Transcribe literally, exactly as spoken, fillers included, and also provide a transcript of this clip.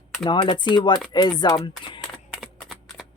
No, let's see what is um.